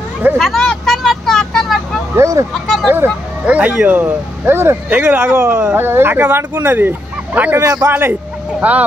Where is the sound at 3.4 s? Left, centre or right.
Right.